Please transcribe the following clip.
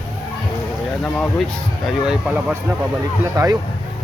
So ayan na mga guys, tayo ay palabas na, pabalik na tayo.